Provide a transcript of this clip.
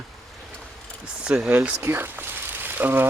З цегельських.